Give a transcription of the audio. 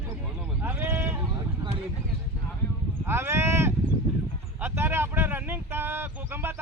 હવે અત્યારે આપણે રનિંગ ઘોઘંબા.